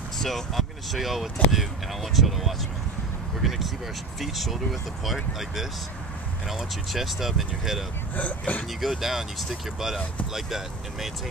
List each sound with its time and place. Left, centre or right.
0.2 s speech: centre
8.2 s speech: left
8.8 s speech: centre